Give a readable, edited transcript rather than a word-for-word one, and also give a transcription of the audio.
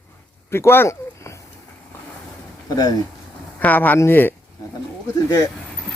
พี่กว้าง เท่าใดนี่ 5,000พี่ 5,000โอ้ก็ถึงแค่